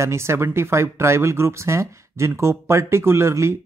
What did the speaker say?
यानी 75 tribal groups हैं जिनको पर्टिकुलरली